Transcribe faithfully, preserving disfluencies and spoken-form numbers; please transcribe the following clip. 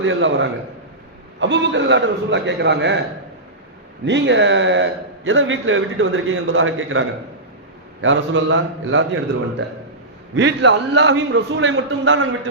எல்லாம் வராங்க. அபூபக்கர் ரலியல்லாஹு ரசூலுல்லாஹ் கேட்குறாங்க, நீங்க எதை வீட்டில் விட்டுட்டு வந்திருக்கீங்க என்பதாக கேட்குறாங்க. யார் ரசூலல்லாஹ், எல்லாத்தையும் எடுத்துட்டு வந்துட்டேன். வீட்டில் அல்லாஹையும் ரசூலை மட்டும் தான் நான் விட்டு.